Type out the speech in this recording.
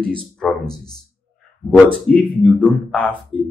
These promises. But if you don't have a